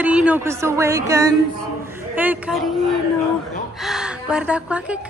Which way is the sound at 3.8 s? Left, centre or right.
Centre.